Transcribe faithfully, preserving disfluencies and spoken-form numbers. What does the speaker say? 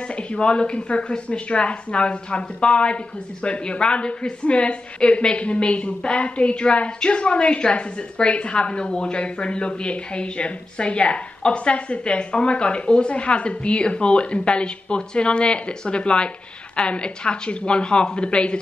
So if you are looking for a Christmas dress, now is the time to buy because this won't be around at Christmas. It would make an amazing birthday dress. Just one of those dresses that's great to have in the wardrobe for a lovely occasion. So yeah, obsessed with this. Oh my god, it also has a beautiful embellished button on it that sort of like um, attaches one half of the blazer.